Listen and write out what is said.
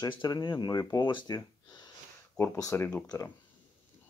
Шестерни, но и полости корпуса редуктора.